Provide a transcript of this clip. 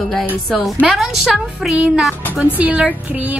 Guys. So, meron siyang free na concealer cream.